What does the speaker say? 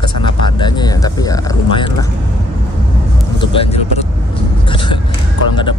Kesana padanya ya, tapi ya lumayan lah untuk ganjil perut. Karena kalau nggak ada.